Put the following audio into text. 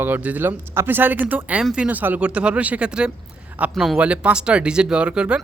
Log out দিয়ে দিলাম। আপনি চাইলে কিন্তু এমপিনও চালু করতে পারবেন, সেক্ষেত্রে আপনার মোবাইলে 5টা ডিজিট ব্যবহার করবেন।